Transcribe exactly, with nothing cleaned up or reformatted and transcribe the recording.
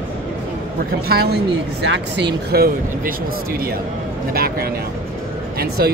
We're compiling the exact same code in Visual Studio in the background now. And so